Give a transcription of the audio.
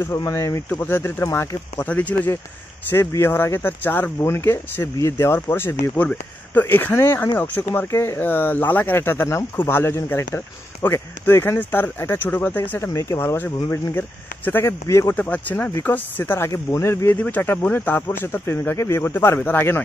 মানে মৃত্যু পথযাত্রী তার মাকে কথা দিয়েছিল যে সে বিয়ে হওয়ার আগে তার চার বোনকে সে বিয়ে দেওয়ার পরে সে বিয়ে করবে। তো এখানে আমি অক্ষয় কুমারকে, লালা ক্যারেক্টার তার নাম, খুব ভালো একজন ক্যারেক্টার, ওকে। তো এখানে তার একটা ছোটোবেলা থেকে সে একটা মেয়েকে ভালোবাসে, ভূমি পেডনেকর, সে তাকে বিয়ে করতে পারছে না, because সে তার আগে বোনের বিয়ে দিবে, চারটা বোনের, তারপর সে তার প্রেমিকাকে বিয়ে করতে পারবে, তার আগে নয়।